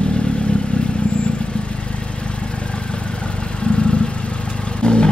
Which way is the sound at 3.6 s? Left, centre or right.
Left.